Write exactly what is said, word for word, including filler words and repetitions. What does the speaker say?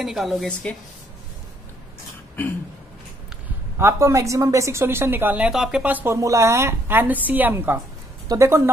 निकालोगे इसके? आपको maximum basic solution निकालना है तो आपके पास फॉर्मूला है N C M का। तो देखो।